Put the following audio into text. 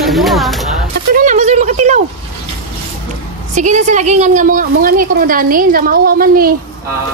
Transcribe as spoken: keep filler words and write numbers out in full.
Sakto na na, masur makatilaw. Sige na sila gingan nga mga mga ni kuno dani, sa mauwa man ni. Ah.